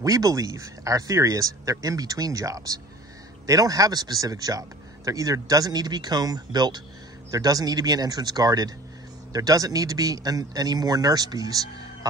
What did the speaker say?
We believe, our theory is, they're in between jobs. They don't have a specific job. There either doesn't need to be comb built, there doesn't need to be an entrance guarded, there doesn't need to be any more nurse bees.